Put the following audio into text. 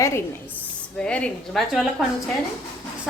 Very nice, very nice. વાંચવા લખવાનું છે ને?